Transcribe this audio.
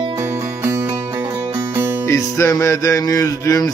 İstemeden üzdüm.